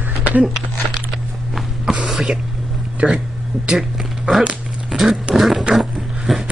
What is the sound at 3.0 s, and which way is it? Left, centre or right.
Speech, right.